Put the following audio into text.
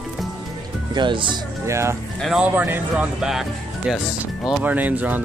Because, yeah. And all of our names are on the back. Yes, all of our names are on the